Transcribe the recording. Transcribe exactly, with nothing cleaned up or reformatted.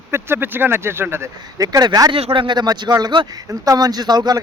పిచ్చ పిచ్చగా నచ్చేసి ఉంటుంది. ఇక్కడ వేట చేసుకోవడానికి అయితే మత్స్యకారులకు ఇంత మంచి సౌకర్యాలు.